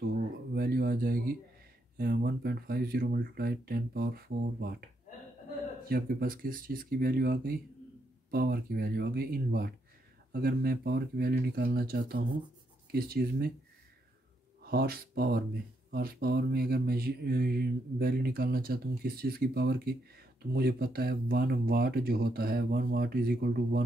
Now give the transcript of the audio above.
तो वैल्यू आ जाएगी 1.50 multiply 10 power 4 watt। ये आपके पास किस चीज़ की वैल्यू आ गई? पावर की वैल्यू आ गई इन वाट। अगर मैं पावर की वैल्यू निकालना चाहता हूँ किस चीज़ में? हॉर्स पावर में। हॉर्स पावर में अगर मैं वैल्यू निकालना चाहता हूँ किस चीज़ की? पावर की, तो मुझे पता है 1 वाट जो होता है, 1 watt is equal to 1।